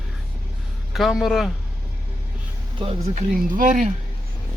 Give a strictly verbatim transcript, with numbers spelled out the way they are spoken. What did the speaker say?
Камера. Так, закриємо двері.